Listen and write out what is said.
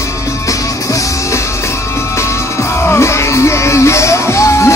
Yeah.